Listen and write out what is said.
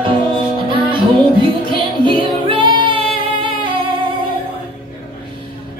And I hope you can hear it.